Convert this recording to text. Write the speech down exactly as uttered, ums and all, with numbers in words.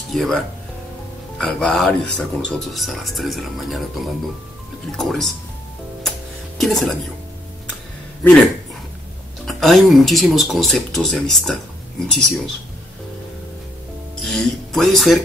Lleva al bar y está con nosotros hasta las tres de la mañana tomando licores. ¿Quién es el amigo? Miren, hay muchísimos conceptos de amistad, muchísimos. Y puede ser.